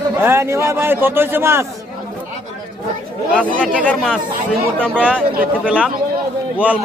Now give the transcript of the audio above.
হ্যাঁ নিমাই ভাই, কত হয়েছে মাছ? 5000 টাকার মাছ এই মুহূর্তে আমরা দেখতে পেলাম বোয়াল।